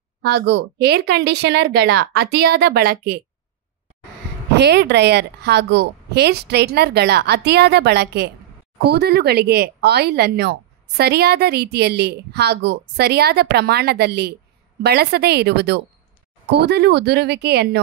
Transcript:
ಹಾಗೂ ಹೇರ್ ಕಂಡೀಷನರ್ಗಳ ಅತಿಯಾದ ಬಳಕೆ. ಹೇರ್ ಡ್ರೈಯರ್ ಹಾಗೂ ಹೇರ್ ಸ್ಟ್ರೈಟ್ನರ್ಗಳ ಅತಿಯಾದ ಬಳಕೆ. ಕೂದಲುಗಳಿಗೆ ಆಯಿಲನ್ನು ಸರಿಯಾದ ರೀತಿಯಲ್ಲಿ ಹಾಗೂ ಸರಿಯಾದ ಪ್ರಮಾಣದಲ್ಲಿ ಬಳಸದೇ ಇರುವುದು. ಕೂದಲು ಉದುರುವಿಕೆಯನ್ನು.